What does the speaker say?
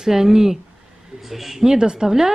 Они не доставляют.